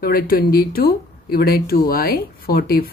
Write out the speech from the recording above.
ഇവിടെ 22, ഇവിടെ 2 ആയി, 44.